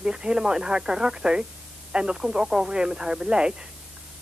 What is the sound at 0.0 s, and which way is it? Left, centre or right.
Speech, right.